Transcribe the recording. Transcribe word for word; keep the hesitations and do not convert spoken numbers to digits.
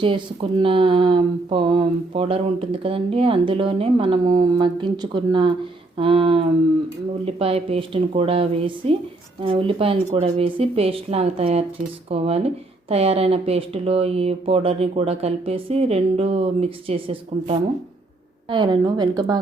చేసుకున్న పౌడర్ ఉంటుంది కదండి, అందులోనే మనము మగ్గించుకున్న ఉల్లిపాయ పేస్ట్ని కూడా వేసి, ఉల్లిపాయలను కూడా వేసి పేస్ట్ లాగా తయారు చేసుకోవాలి. తయారైన పేస్టులో ఈ పౌడర్ని కూడా కలిపేసి రెండు మిక్స్ చేసేసుకుంటాము. ఉల్లిపాయలను వెనుక భాగం.